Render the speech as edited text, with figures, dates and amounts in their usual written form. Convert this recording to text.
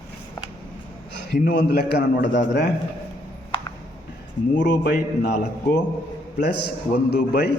ಇನ್ನೂ ಒಂದು ಲೆಕ್ಕನ ನೋಡೋದಾದರೆ 3/4 ಪ್ಲಸ್ 1 ಬೈ.